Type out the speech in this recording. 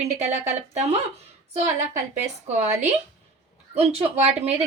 పిండికి ఎలా కలుపుతామో సో అలా కలిపేసుకోవాలి. కొంచెం వాటి మీద.